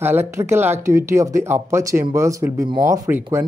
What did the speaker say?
Electrical activity of the upper chambers will be more frequent.